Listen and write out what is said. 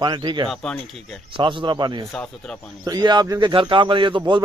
पानी ठीक है? हाँ, पानी ठीक है। साफ सुथरा पानी है? साफ सुथरा पानी। तो ये आप जिनके घर काम करें, ये तो बहुत।